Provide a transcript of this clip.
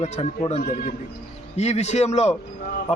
చనిపోవడం జరిగింది. ఈ విషయంలో.